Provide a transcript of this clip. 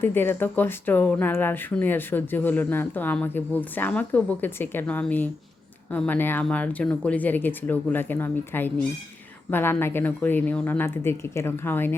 নাতিদের এত কষ্ট ওনার আর শুনে আর সহ্য হলো না, তো আমাকে বলছে, আমাকেও বকেছে কেন আমি মানে আমার জন্য কলিজা রেখেছিল ওগুলা কেন আমি খাইনি বা রান্না কেন করিনি, ওনার নাতিদেরকে কেন খাওয়াইনি।